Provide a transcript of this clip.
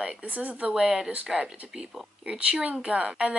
Like, this is the way I described it to people. You're chewing gum, and